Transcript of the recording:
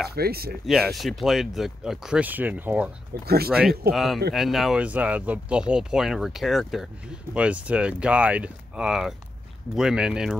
Face it. Yeah, she played a Christian whore. A Christian right? Whore. And that was the whole point of her character, was to guide women in